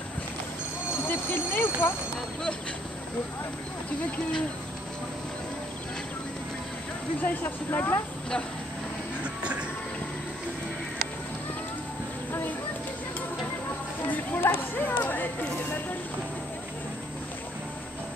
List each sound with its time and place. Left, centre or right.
1.0 s speech: left
7.2 s speech: left
9.2 s music: right
14.1 s speech: left